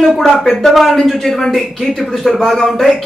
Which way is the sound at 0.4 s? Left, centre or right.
Centre.